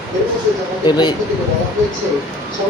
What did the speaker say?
Kwrwi.